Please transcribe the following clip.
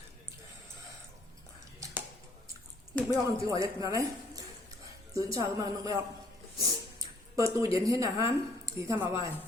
นึกไม่ออกจริงๆว่าจะกินอะไร ตื่นเช้าขึ้นมานึกไม่ออก เปิดตู้เย็นเห็นอาหารที่ทำเอาไว้